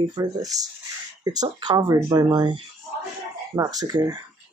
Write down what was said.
For this. It's not covered by my Maxicare.